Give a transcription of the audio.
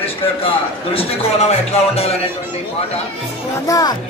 యొక్క దృష్టికోణం ఎట్లా ఉండాలనేటువంటి పాట.